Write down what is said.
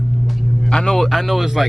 I know it's like.